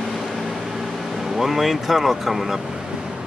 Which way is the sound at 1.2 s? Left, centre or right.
Centre.